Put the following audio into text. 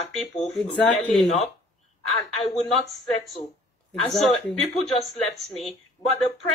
People early enough, and I will not settle. And so people just left me. But the